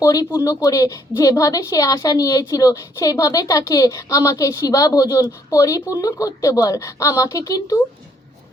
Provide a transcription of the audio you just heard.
পরিপূর্ণ করে যেভাবে সে আশা নিয়েছিল সেইভাবে তাকে আমাকে শিবা ভোজন পরিপূর্ণ করতে বল। আমাকে কিন্তু।